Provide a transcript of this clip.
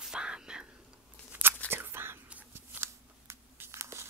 Femme. To femme.